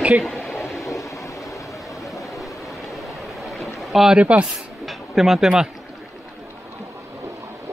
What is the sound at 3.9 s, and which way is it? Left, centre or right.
Speech, centre.